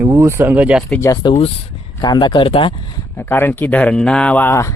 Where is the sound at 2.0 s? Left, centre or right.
Left.